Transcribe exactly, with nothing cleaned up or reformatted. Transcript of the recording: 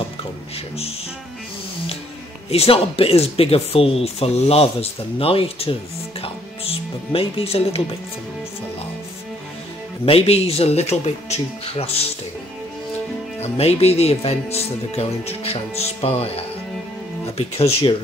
Subconscious. He's not a bit as big a fool for love as the Knight of Cups, but maybe he's a little bit fool for love. Maybe he's a little bit too trusting. And maybe the events that are going to transpire are because you're